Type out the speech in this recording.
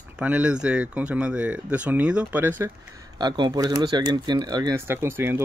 Paneles de, ¿cómo se llama? De sonido, parece. Ah, como por ejemplo si alguien está construyendo.